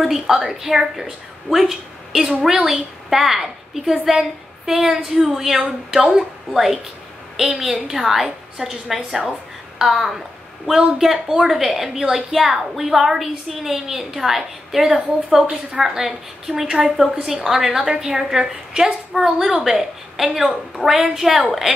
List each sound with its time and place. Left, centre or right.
0.0 s a woman's voice: centre
17.6 s a woman's voice: centre